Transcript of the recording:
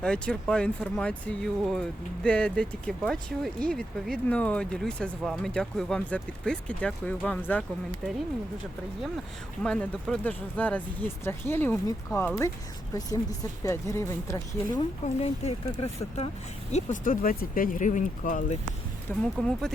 Черпаю інформацію, де тільки бачу, і відповідно ділюся з вами. Дякую вам за підписки, дякую вам за коментарі. Мені дуже приємно. У мене до продажу зараз є трахеліум і кали по 75 гривень трахеліум. Погляньте, яка красота, і по 125 гривень кали. Тому кому потрібно.